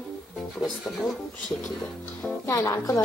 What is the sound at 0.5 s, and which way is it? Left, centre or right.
Speech, centre.